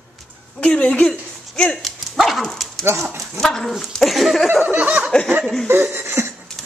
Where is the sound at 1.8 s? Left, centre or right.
Centre.